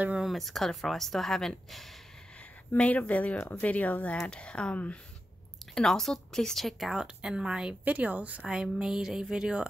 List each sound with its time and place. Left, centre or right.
0.2 s speech: centre
2.8 s speech: left
3.3 s speech: left
3.6 s speech: left
4.3 s speech: left
5.8 s speech: centre
6.8 s speech: centre
7.8 s speech: right
8.5 s speech: centre